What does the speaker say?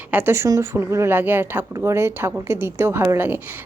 এত সুন্দর ফুলগুলো লাগে, আর ঠাকুর ঘরে ঠাকুরকে দিতেও ভালো লাগে।